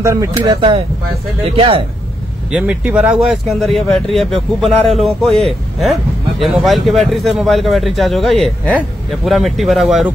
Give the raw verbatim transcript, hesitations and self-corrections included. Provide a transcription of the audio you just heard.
अंदर मिट्टी रहता है। ये क्या है? ये मिट्टी भरा हुआ है इसके अंदर, ये बैटरी है। बेवकूफ बना रहे हो लोगों को ये है। ये मोबाइल की बैटरी से मोबाइल का बैटरी चार्ज होगा ये है। ये पूरा मिट्टी भरा हुआ है। रुक।